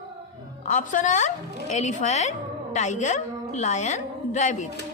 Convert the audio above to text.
Option are elephant, tiger, lion, rabbit.